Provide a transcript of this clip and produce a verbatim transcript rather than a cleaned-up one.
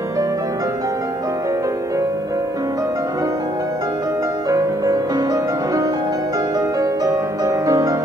(no speech)